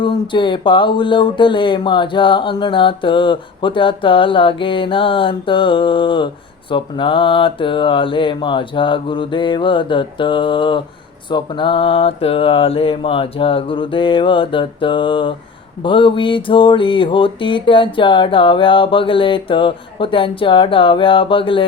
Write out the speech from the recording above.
गुरूंचे पाऊल उठले माझ्या अंगणात, हो त्याचा लागेना अंत. स्वप्नात आले माझ्या गुरुदेव दत्त, स्वप्नात आले माझ्या गुरुदेव दत्त. भगवी झोळी होती त्यांच्या डाव्या बगलेत, हो त्यांच्या डाव्या बगलेत.